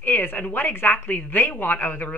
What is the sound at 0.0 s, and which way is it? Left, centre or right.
Speech, left.